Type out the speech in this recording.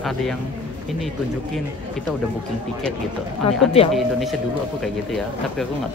Ada yang ini tunjukin kita udah booking tiket gitu. Aneh-aneh ya? Di Indonesia dulu aku kayak gitu ya. Tapi aku nggak.